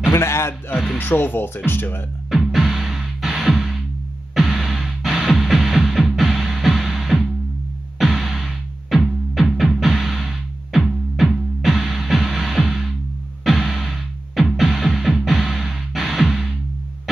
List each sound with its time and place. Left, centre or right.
0.0 s speech: left
0.9 s speech: left
2.3 s music: centre